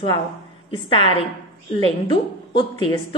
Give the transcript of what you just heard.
Pessoal, estarem lendo o texto.